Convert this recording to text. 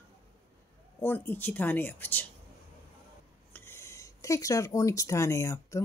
12 tane yapacağım. Tekrar 12 tane yaptım.